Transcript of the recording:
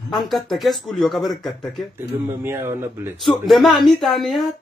Ang katake school yo kabar katake. Teke mami ona ble. So, nde mami taniyat.